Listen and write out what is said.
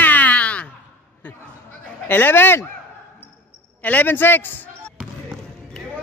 11. 11-6.